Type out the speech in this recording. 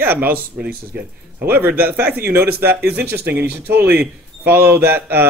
Yeah, mouse release is good. However, the fact that you noticed that is interesting, and you should totally follow that.